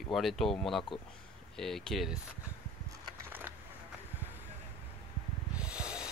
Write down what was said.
割れ等もなく、綺麗です。